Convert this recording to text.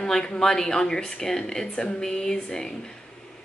Like muddy on your skin. It's amazing.